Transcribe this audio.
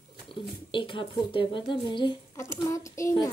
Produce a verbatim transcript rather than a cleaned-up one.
იქ აფუვდება და მერე ატმატინა.